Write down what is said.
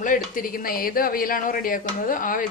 നമ്മൾ എടുത്തിരിക്കുന്ന ഏത് അവിയലാണോ റെഡിയാക്കുന്നത് ആ.